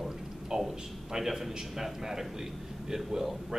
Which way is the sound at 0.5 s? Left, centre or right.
Centre.